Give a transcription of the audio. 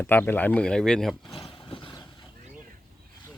ตามไปหลายมือหลายเว้นครับ